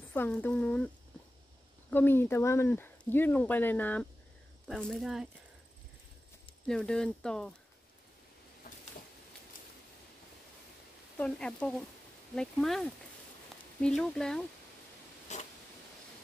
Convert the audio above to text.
ฝั่งตรงนู้น ก็มีแต่ว่ามันยื่นลงไปในน้ำ ไปเอาไม่ได้ เดี๋ยวเดินต่อ ต้นแอปเปิลเล็กมาก มีลูกแล้ว